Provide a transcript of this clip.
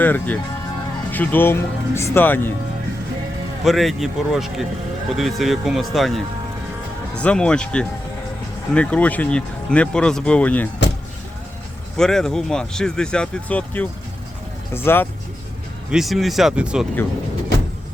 В чудовому стані. Передні порожки, подивіться, в якому стані. Замочки не кручені, не порозбивані. Вперед гума 60%, зад 80%.